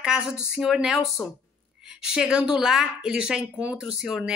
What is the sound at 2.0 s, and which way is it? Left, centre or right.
A woman's voice, centre.